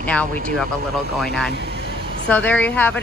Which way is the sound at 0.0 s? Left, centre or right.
Centre.